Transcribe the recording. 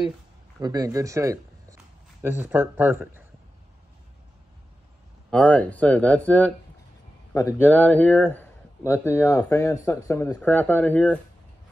We'd be in good shape. This is perfect. All right, so that's it. About to get out of here. Let the fan suck some of this crap out of here.